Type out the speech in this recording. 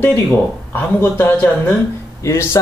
때리고 아무것도 하지 않는 일상.